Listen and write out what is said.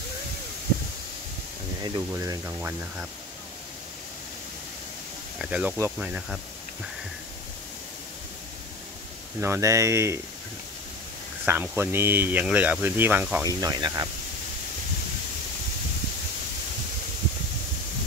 อันนี้ให้ดูบริเวณกลางวันนะครับ อาจจะรกๆหน่อยนะครับ นอนได้3คนนี่ยังเหลือพื้นที่วางของอีกหน่อยนะครับ